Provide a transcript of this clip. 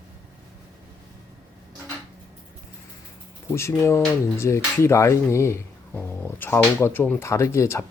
보시면 이제 귀 라인이 좌우가 좀 다르게 잡혀.